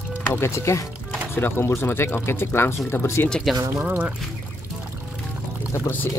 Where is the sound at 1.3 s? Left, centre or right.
Left.